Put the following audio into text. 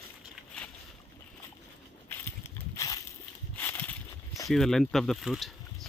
See the length of the fruit.